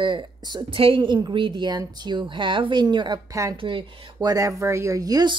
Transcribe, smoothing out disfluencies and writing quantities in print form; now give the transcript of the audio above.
Sauteing ingredient you have in your pantry, whatever you're used.